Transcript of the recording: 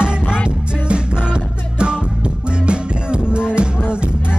Back to the girl at the door when you knew that it wasn't.